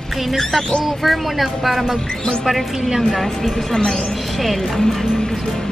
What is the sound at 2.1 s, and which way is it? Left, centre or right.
Music, left.